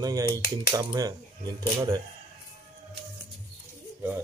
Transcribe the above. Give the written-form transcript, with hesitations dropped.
Nó ngay trung tâm ha, nhìn cho nó đẹp. Rồi.